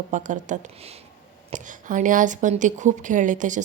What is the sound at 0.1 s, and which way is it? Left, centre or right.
A woman's voice, right.